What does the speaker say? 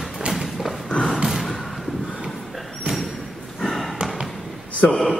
So,